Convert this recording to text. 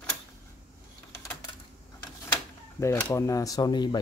Đây là con Sony.